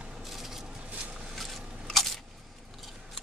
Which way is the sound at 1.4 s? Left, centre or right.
Centre.